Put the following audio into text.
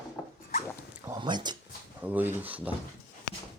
Моментик. Вийду сюди.